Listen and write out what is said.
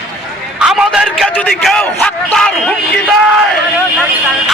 আমাদেরকে যদি কেউ হত্যার হুমকি দেয়।